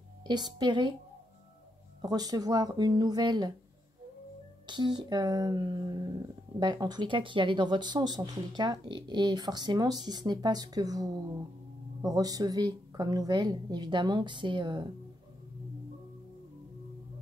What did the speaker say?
Espérer recevoir une nouvelle qui, en tous les cas, qui allait dans votre sens, en tous les cas, et forcément, si ce n'est pas ce que vous recevez comme nouvelle, évidemment que c'est...